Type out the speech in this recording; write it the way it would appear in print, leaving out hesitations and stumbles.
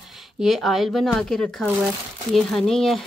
ये ऑयल बना के रखा हुआ है, ये हनी है।